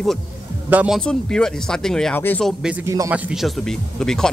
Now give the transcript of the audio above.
Food. The monsoon period is starting already, okay? So basically not much fishes to be caught.